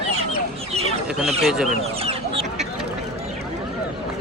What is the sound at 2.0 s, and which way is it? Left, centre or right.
Chicken, centre.